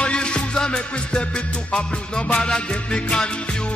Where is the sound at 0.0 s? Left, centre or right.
Left.